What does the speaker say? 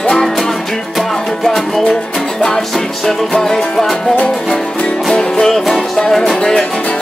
1, 1, 2, 5, 4, 5, 4, 5, 6, 7, 5, 8, 5, 4. I'm on the 12 on the side of red.